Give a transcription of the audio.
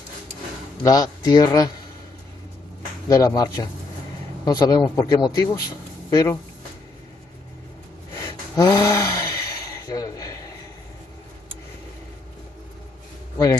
La tierra de la marcha. No sabemos por qué motivos, pero miren.